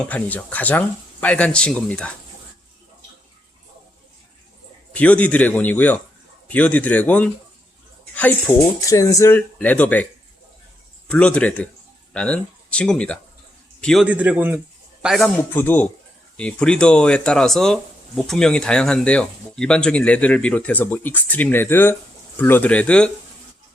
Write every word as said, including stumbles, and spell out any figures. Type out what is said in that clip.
판이죠. 가장 빨간 친구입니다. Bearded dragon이고요. Bearded dragon hypo transl leatherback blood red라는 친구입니다. Bearded dragon 빨간 morph도 이 breeder에 따라서 morph명이 다양한데요. 뭐 일반적인 red를 비롯해서 뭐 extreme red, blood red,